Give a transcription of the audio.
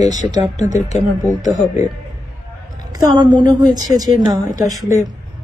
সেটা আপনাদেরকে আমার বলতে হবে। কিন্তু আমার মনে হয়েছে যে না, এটা আসলে।